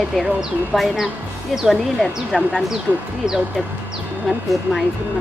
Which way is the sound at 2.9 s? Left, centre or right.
Right.